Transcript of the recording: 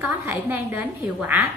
Có thể mang đến hiệu quả.